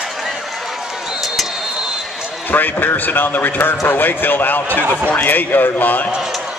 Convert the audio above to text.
Trey Pearson on the return for Wakefield out to the 48-yard line.